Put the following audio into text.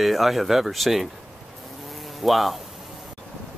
I have ever seen. Wow.